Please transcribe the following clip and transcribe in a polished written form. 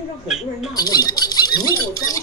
让很多人纳闷，如果张。